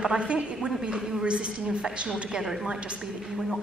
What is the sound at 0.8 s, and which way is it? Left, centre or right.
Speech, centre.